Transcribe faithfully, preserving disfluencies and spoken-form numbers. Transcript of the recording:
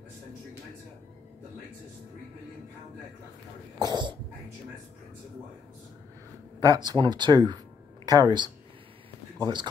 A century later, the latest three billion pound aircraft carrier, H M S Prince of Wales. That's one of two carriers of its